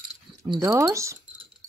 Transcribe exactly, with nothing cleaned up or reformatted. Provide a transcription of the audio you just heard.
dos.